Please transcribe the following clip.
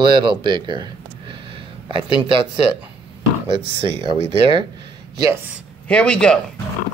Little bigger. I think that's it. Let's see. Are we there? Yes. Here we go.